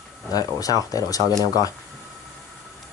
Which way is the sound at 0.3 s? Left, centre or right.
Left.